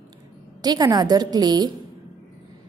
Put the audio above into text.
Take another clay.